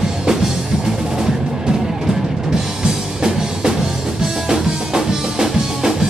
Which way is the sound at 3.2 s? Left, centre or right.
Centre.